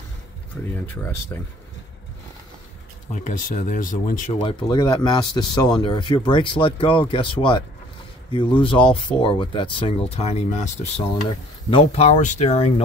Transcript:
Pretty interesting. Like I said, there's the windshield wiper. Look at that master cylinder. If your brakes let go, guess what? You lose all four with that single tiny master cylinder. No power steering, no.